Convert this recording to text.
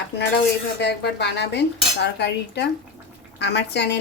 আপনারাও এইভাবে একবার বানাবেন তরকারিটা। আমার চ্যানেল।